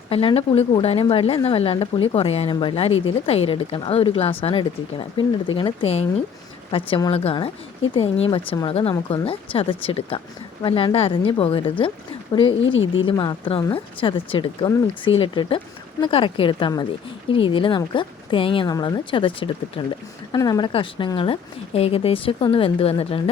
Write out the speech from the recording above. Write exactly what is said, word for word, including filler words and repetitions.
വല്ലാണ്ട് പുളി കൂടാനും പാടില്ല, എന്നാൽ വല്ലാണ്ട് പുളി കുറയാനും പാടില്ല. ആ രീതിയിൽ തൈരെടുക്കണം. അതൊരു ഗ്ലാസ്സാണ് എടുത്തിരിക്കുന്നത്. പിന്നെ എടുത്തിരിക്കുന്നത് തേങ്ങയും പച്ചമുളകാണ്. ഈ തേങ്ങയും പച്ചമുളകും നമുക്കൊന്ന് ചതച്ചെടുക്കാം. വല്ലാണ്ട് അരഞ്ഞു പോകരുത്. ഒരു ഈ രീതിയിൽ മാത്രം ഒന്ന് ചതച്ചെടുക്കുക. ഒന്ന് മിക്സിയിലിട്ടിട്ട് ഒന്ന് കറക്കിയെടുത്താൽ മതി. ഈ രീതിയിൽ നമുക്ക് തേങ്ങ നമ്മളൊന്ന് ചതച്ചെടുത്തിട്ടുണ്ട്. അങ്ങനെ നമ്മുടെ കഷ്ണങ്ങൾ ഏകദേശമൊക്കെ ഒന്ന് വെന്ത് വന്നിട്ടുണ്ട്.